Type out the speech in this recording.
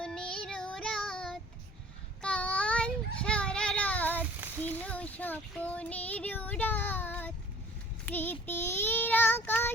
রাত, কাল সারা রাত ছিল স্বপনের রাত, স্মৃতির।